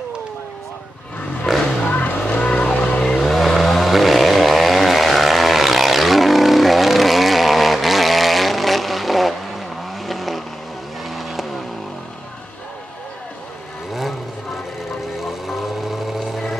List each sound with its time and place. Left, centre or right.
1.4 s a sound: centre
1.9 s vehicle: left; by 11.6 s centre
13.9 s vehicle: centre